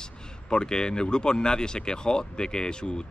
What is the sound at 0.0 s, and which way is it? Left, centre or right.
Speech, left.